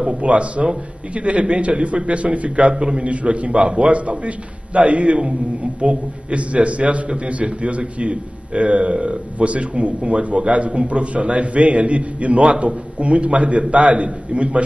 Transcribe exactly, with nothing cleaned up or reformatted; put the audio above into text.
População e que de repente ali foi personificado pelo ministro Joaquim Barbosa. Talvez daí um, um pouco esses excessos que eu tenho certeza que é, vocês como, como advogados e como profissionais veem ali e notam com muito mais detalhe e muito mais